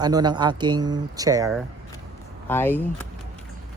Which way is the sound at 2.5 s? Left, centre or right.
Centre.